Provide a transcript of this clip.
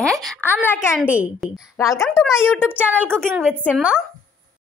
हैं amla candy. Welcome to my YouTube channel cooking with Simmo.